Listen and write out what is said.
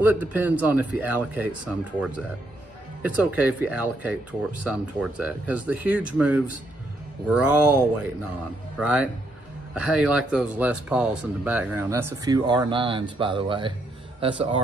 Well, it depends on if you allocate some towards that. It's okay if you allocate some towards that, because the huge moves we're all waiting on, right? How you like those Les Pauls in the background? That's a few R9s, by the way. That's an